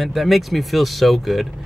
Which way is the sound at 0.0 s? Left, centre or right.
Centre.